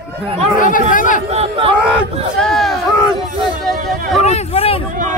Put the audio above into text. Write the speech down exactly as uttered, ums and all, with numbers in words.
Sama, sama. Barang, barang.